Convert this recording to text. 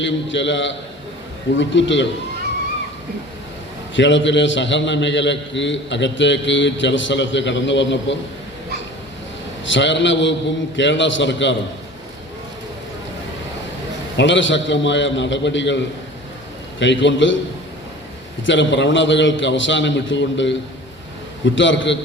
ചില പുഴുക്കുത്തുകൾ കേരളത്തിലെ സഹകരണ മേഖലക്ക് അകത്തേക്ക് ചില സ്ഥലത്ത് കടന്നു വന്നപ്പോൾ സഹകരണ വകുപ്പും കേരള സർക്കാരും വളരെ ശക്തമായ നടപടികൾ കൈക്കൊണ്ട് ഇത്തരം പ്രവണതകൾക്ക് അവസാനമിട്ടുകൊണ്ട്.